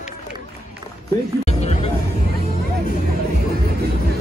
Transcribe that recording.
Thank you.